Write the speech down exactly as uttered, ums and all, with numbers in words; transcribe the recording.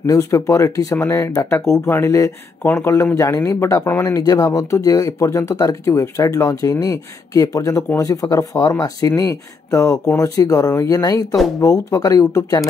News paper ଏଠି ସେମାନେ data କେଉଁଠୁ ଆଣିଲେ, କ'ଣ କଲେ ମୁଁ ଜାଣିନି। ବଟ୍ ଆପଣମାନେ ନିଜେ ଭାବନ୍ତୁ ଯେ ଏପର୍ଯ୍ୟନ୍ତ ତାର କିଛି ୱେବସାଇଟ୍ ଲଞ୍ଚ ହେଇନି କି ଏପର୍ଯ୍ୟନ୍ତ କୌଣସି ପ୍ରକାର ଫର୍ମ ଆସିନି, ତ କୌଣସି ଇଏ ନାହିଁ, ତ ବହୁତ ପ୍ରକାର ୟୁଟ୍ୟୁବ୍ ଚ୍ୟାନେଲ୍।